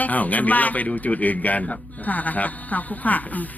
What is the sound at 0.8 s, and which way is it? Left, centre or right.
Speech, left.